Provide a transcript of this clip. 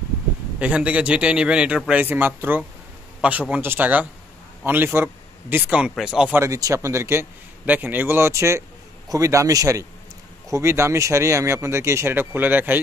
এখান থেকে যেটাই নেবেন এটার প্রাইসই মাত্র 550 টাকা, only for discount price, অফারে দিচ্ছি আপনাদেরকে। দেখেন এগুলো হচ্ছে খুবই দামি শাড়ি, খুবই দামি শাড়ি। আমি আপনাদেরকে এই শাড়িটা খুলে দেখাই।